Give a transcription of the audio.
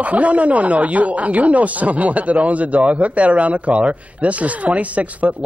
No, no, no, no. You know someone that owns a dog. Hook that around the collar. This is 26 foot